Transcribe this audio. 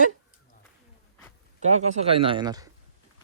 का कसं काय नाही येणार?